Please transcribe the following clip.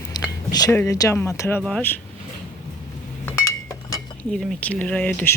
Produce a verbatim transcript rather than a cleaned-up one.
Şöyle cam mataralar yirmi iki liraya düşmüş.